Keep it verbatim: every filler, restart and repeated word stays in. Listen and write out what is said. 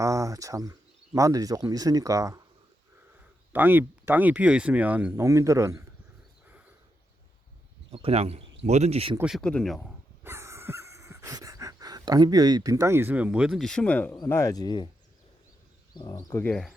아, 참 마늘이 조금 있으니까 땅이 땅이 비어 있으면 농민들은 그냥 뭐든지 심고 싶거든요. 땅이 비어 빈 땅이 있으면 뭐든지 심어 놔야지. 어, 그게.